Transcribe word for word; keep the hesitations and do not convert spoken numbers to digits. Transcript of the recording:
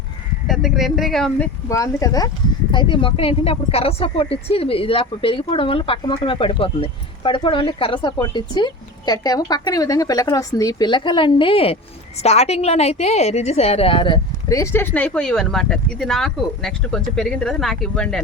ఎంత గ్రీనరీగా ఉంది, బాగుంది కదా. అయితే ఈ మొక్కను ఏంటంటే అప్పుడు కర్ర సపోర్ట్ ఇచ్చి, ఇది ఇలా పెరిగిపోవడం వల్ల పక్క మొక్కల మీద పడిపోతుంది. పడిపోవడం వల్ల కర్ర సపోర్ట్ ఇచ్చి కట్టాము. పక్కన ఈ విధంగా పిలకలు వస్తుంది. ఈ పిలకలండి స్టార్టింగ్లోనైతే రిజిస్టర్ రిజిస్ట్రేషన్ అయిపోయేవి అనమాట. ఇది నాకు నెక్స్ట్ కొంచెం పెరిగిన తర్వాత నాకు ఇవ్వండి అని.